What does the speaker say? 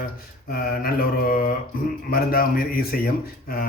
நல்ல ஒரு மருந்தாகவும் செய்யும்.